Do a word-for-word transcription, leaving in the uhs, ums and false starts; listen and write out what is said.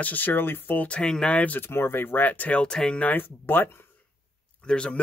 Necessarily full tang knives, it's more of a rat tail tang knife, but there's a